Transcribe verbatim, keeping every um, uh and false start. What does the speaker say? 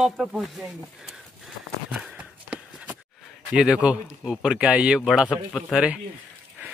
Top पे पहुंच जाएंगे। ये देखो ऊपर क्या है, ये बड़ा सा पत्थर है।